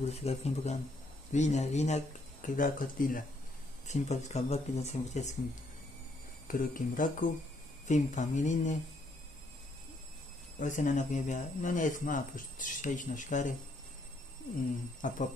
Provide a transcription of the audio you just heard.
Film Lina Lina Krakotila. Film powstał w 2022 roku. Film familijny. Ocena na Filmwebie no nie jest mała, 6 na 4. A po.